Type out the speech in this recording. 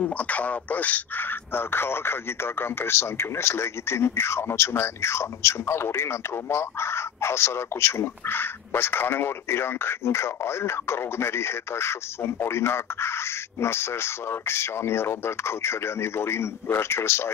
Ընդհանրապես քաղաքագիտական տեսանկյունից լեգիտիմ իշխանությունը այն իշխանությունն է, որին ընտրում է հասարակությունը։ Բայց քանի որ իրանք ինքը այլ կռուգների հետ է շփվում, օրինակ Սերժ Սարգսյանի, Ռոբերտ Քոչարյանի, որին վերջերս